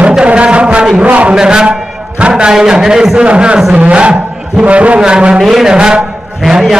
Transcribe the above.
ผมจะประชาสัมพันธ์อีกรอบนึงนะครับท่านใดอยากจะได้เสื้อห้าเสือ ที่มาร่วมงานวันนี้นะครับแขนยาว